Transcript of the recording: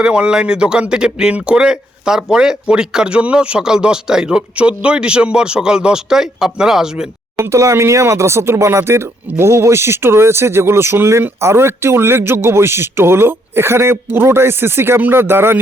অনলাইনে দোকান থেকে প্রিন্ট করে তারপরে পরীক্ষার জন্য সকাল 10টায়, 14ই ডিসেম্বর সকাল 10টায় আপনারা আসবেন। কদমতলা আমিনিয়া মাদ্রাসাতুল বানাতের বহু বৈশিষ্ট্য রয়েছে যেগুলো শুনলেন। আরও একটি উল্লেখযোগ্য বৈশিষ্ট্য হলো এখানে পুরোটাই সিসি ক্যামেরা দ্বারা।